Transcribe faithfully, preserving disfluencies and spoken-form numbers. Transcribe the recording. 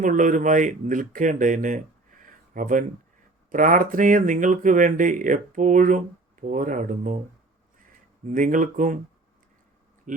ഉള്ളവരുമായി നിൽക്കേണ്ടതിന് അവൻ പ്രാർത്ഥനയിൽ നിങ്ങൾക്ക് വേണ്ടി എപ്പോഴും പോരാടുന്നു. നിങ്ങൾക്കും.